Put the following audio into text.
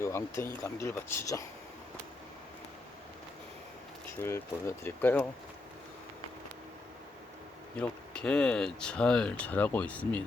왕탱이 감귤밭이죠. 줄 보여드릴까요? 이렇게 잘 자라고 있습니다.